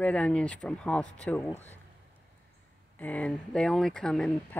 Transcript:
Red onions from Hosstools, and they only come in